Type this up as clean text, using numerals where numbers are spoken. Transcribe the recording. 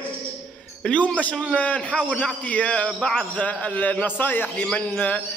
اليوم باش نحاول نعطي بعض النصائح لمن.